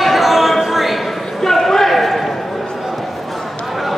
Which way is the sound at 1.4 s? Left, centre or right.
Centre.